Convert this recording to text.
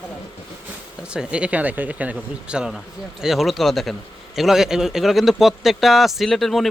আচ্ছা, এখানে রাখো, এখানে রাখো, চালাও না। এই যে হলুদ কালার দেখেন, এগুলো কিন্তু প্রত্যেকটা সিলেটের মণি।